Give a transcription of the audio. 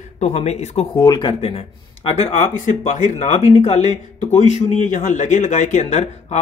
तो हमें इसको होल कर देना है। अगर आप इसे बाहर ना भी निकालें तो कोई इशू नहीं है, यहाँ लगे लगाए के अंदर।